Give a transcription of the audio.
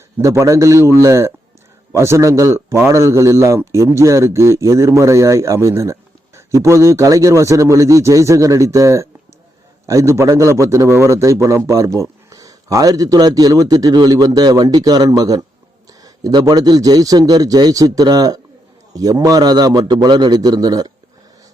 இந்த படங்களில் உள்ள வசனங்கள், பாடல்கள் எல்லாம் எம்ஜிஆருக்கு எதிர்மறையாய் அமைந்தன. இப்போது கலைஞர் வசனம் எழுதி ஜெய்சங்கர் நடித்த 5 படங்களை பற்றின விவரத்தை இப்போ நாம் பார்ப்போம். 1978 வெளிவந்த வண்டிக்காரன் மகன். இந்த படத்தில் ஜெய்சங்கர், ஜெயசித்ரா, எம்.ஆர். ராதா மற்றும் பலர் நடித்திருந்தனர்.